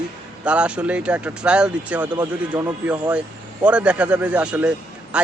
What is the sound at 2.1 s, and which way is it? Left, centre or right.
A man's voice, centre.